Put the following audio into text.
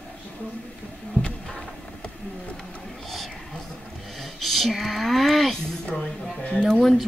Yes. No one's.